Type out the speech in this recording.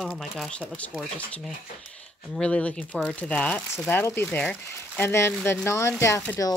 Oh my gosh, that looks gorgeous to me. I'm really looking forward to that. So that'll be there. And then the non-daffodil